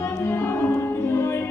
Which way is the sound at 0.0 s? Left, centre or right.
Left.